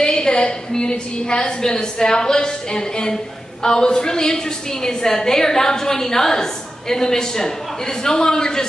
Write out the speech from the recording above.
That community has been established, and what's really interesting is that they are now joining us in the mission. It is no longer just